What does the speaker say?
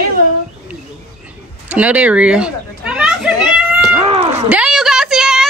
No, they're real. There you go, Sierra.